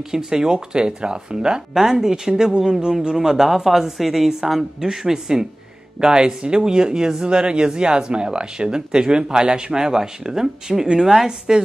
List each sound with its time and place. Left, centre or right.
0.1 s speech: centre
3.2 s a woman's voice: centre
5.9 s a woman's voice: right